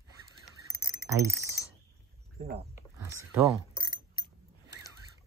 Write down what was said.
Ais. Masih dong.